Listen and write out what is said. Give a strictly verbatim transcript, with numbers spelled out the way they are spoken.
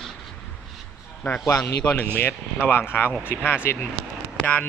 หน้ากว้างนี้ก็ หนึ่ง เมตร ระหว่างขา หกสิบห้า เซน จาน